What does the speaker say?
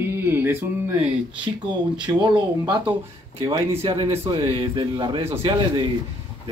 Es un chico, un chibolo, un vato que va a iniciar en esto de las redes sociales, de